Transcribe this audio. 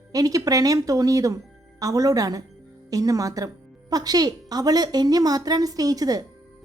എനിക്ക് പ്രണയം തോന്നിയതും അവളോടാണ് എന്ന് മാത്രം. പക്ഷേ അവള് എന്നെ മാത്രമാണ് സ്നേഹിച്ചത്.